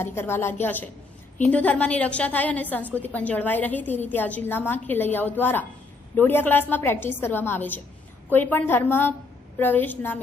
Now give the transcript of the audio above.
કરવા લાગ્યા છે. હિન્દુ ધર્મની રક્ષા થાય અને સંસ્કૃતિ પણ જળવાઈ રહે તે રીતે આ જિલ્લામાં ખેલૈયાઓ દ્વારા ડોડિયા ક્લાસમાં પ્રેક્ટિસ કરવામાં આવે છે. કોઈ પણ ધર્મ પ્રવેશના.